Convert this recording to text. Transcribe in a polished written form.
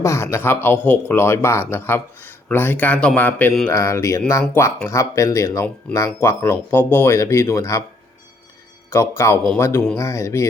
บาทนะครับ เอา600 บาทนะครับ รายการต่อมาเป็นเหรียญนางกวักนะครับ เป็นเหรียญนางกวักหลวงพ่อโบยนะพี่ดูนะครับ เก่าๆผมว่าดูง่ายนะพี่